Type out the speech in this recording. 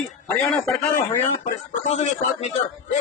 हरियाणा सरकार और हरियाणा प्रशासन के साथ मिलकर।